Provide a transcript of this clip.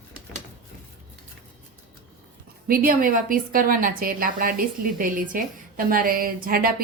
Medium એવા piece કરવાના છે, એટલે આપણે આ ડીશ લીધેલી છે. તમારે જાડા.